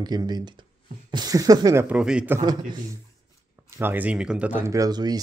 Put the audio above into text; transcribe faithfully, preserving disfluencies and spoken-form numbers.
Anche in vendita. Ne approfitto. Marketing. No, che sì, mi contattate in privato su Instagram.